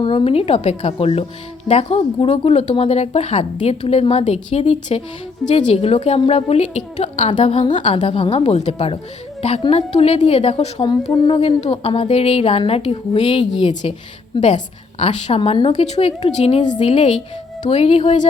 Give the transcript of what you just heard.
15 minute অপেক্ষা করলো। দেখো গুঁড়োগুলো তোমাদের একবার হাত দিয়ে তুলে মা দেখিয়ে দিচ্ছে যে যেগুলোকে আমরা বলি একটু আধা ভাঙা আধা ভাঙা বলতে পারো। ঢাকনা তুলে দিয়ে দেখো সম্পূর্ণ কিন্তু আমাদের এই রান্নাটি হয়েই গিয়েছে। ব্যাস, আর সামান্য কিছু একটু জিনিস দিলেই তৈরি হয়ে যাবে।